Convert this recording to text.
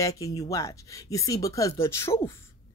Back and you watch. You see, because the truth.